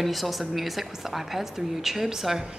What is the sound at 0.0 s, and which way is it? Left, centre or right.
A woman's voice, centre.